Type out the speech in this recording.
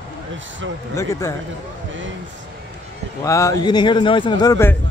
It's so Look at that. Wow, you're gonna hear the noise in a little bit.